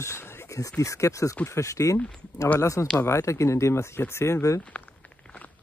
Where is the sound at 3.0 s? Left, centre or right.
Left.